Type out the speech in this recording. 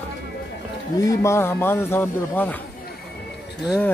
이 많은 사람들을 봐라. 예.